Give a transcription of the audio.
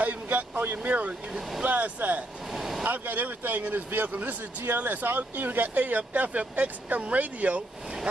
I even got on your mirror, your blind side. I've got everything in this vehicle. This is GLS. I even got AM, FM, XM radio.